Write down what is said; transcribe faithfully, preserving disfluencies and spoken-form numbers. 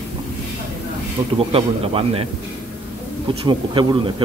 이것도 먹다 보니까 많네. 부추 먹고 배부르네. 배.